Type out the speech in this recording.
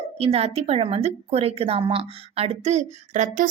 இந்த அத்திப்பழம் வந்து குறைக்குதாமா. அடுத்து ரத்த